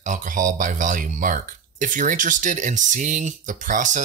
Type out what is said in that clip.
alcohol by volume mark. If you're interested in seeing the process